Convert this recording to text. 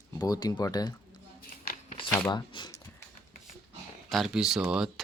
বহুত ইম্পৰ্টেণ্ট, চাবা। তাৰপিছত।